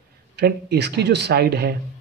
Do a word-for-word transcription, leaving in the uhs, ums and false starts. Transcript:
Friend इसकी जो side है।